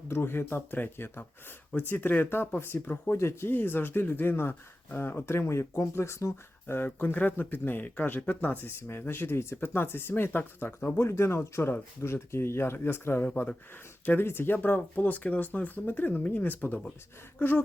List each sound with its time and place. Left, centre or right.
0.1 s speech: left
2.7 s speech: left
3.1 s speech: left
6.7 s speech: left
13.3 s speech: centre
14.0 s speech: left